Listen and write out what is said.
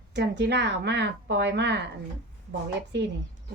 จันจิราเอามาปล่อยมาบอก FC นี่